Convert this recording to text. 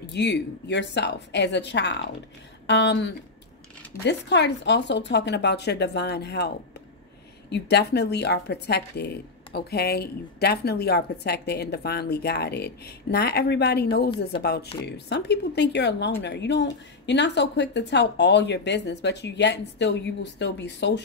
You, yourself, as a child. This card is also talking about your divine help. You definitely are protected, okay? You definitely are protected and divinely guided. Not everybody knows this about you. Some people think you're a loner. You're not so quick to tell all your business, but you yet and still, you will still be social.